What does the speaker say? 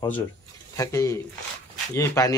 हजुर। ठ्याक्कै यही पानी।